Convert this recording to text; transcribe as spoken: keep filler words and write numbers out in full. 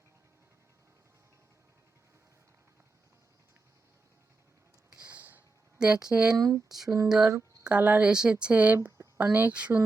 দেখেন সুন্দর কালার এসেছে, অনেক সুন্দর।